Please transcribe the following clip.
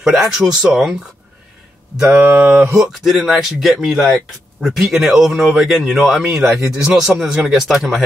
But the actual song, the hook didn't actually get me like repeating it over and over again, you know what I mean? Like, it's not something that's gonna get stuck in my head.